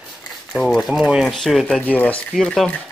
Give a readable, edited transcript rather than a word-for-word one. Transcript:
Вот, моем все это дело спиртом.